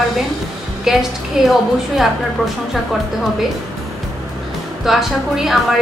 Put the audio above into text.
পারবেন। গেস্ট খেয়ে অবশ্যই আপনার প্রশংসা করতে হবে। তো আশা করি আমার।